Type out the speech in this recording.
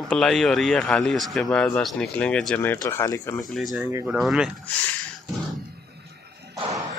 पलाई हो रही है खाली, उसके बाद बस निकलेंगे, जनरेटर खाली करने के लिए जाएंगे गोडाउन में।